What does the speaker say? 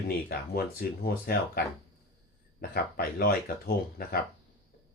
นี้ก็ม่วนซื่นโฮแซวกัน นะครับ ไปลอยกระทงนะครับ